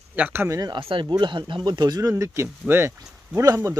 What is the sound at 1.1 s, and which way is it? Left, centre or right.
Speech, right.